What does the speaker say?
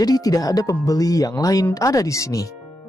Jadi tidak ada pembeli yang lain ada di sini.